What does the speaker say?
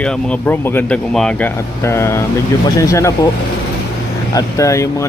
Mga bro, magandang umaga at medyo pasensya na po. At yung mga